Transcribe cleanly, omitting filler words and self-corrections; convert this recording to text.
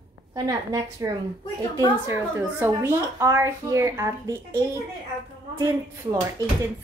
Kana, next room, 1802. So we are here at the 18th floor. 18th.